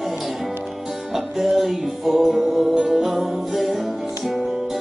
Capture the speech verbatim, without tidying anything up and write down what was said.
A belly full of this.